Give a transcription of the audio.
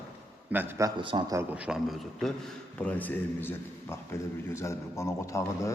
Mətbəx və sanitar qovşağı mövcuddur. Bura isə evimizin bax belə bir gözəl bir qonaq otağıdır.